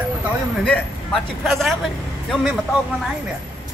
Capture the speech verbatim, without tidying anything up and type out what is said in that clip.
ម៉ូតូខ្ញុំនេះបាត់ G P S app ខ្ញុំមានម៉ូតូខ្លួនឯងនេះ។